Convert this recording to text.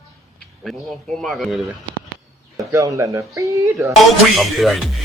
โคตรมากเลย เครื่องมันแล่นแบบปี๊ดอะ คำเตือน